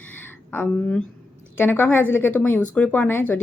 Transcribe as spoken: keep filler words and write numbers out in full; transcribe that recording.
কেনেকুৱা হয় আজিলৈকেতো মই ইউজ কৰি পোৱা নাই। যদি।